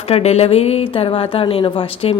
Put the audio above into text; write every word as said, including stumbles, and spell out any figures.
After delivery తర్వాత నేను first time.